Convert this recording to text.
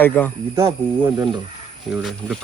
ഇതാ പൂവ് എന്തുണ്ടോ ഇവിടെ.